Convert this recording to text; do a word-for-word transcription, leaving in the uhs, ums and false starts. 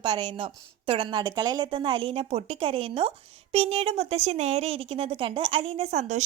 പറയുന്നു. തുടർന്ന് അടുക്കളയിലെത്തുന്ന അലീന പൊട്ടിക്കരയുന്നു. പിന്നീട് മുത്തശ്ശി നേരെ ഇരിക്കുന്നത് കണ്ട് അലീന സന്തോഷിക്കുന്നു.